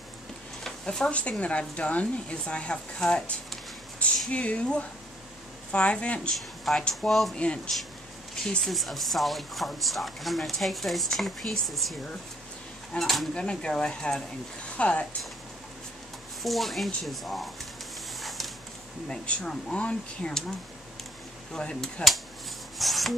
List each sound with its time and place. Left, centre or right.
0.7 s speech: centre
6.3 s speech: centre
7.3 s speech: centre
13.0 s speech: centre
13.3 s speech: centre
16.4 s speech: centre
19.0 s speech: centre
21.5 s speech: centre
22.8 s a sound: centre